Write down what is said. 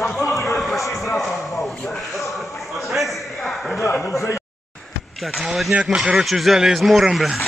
Так, молодняк мы, короче, взяли измором, бля.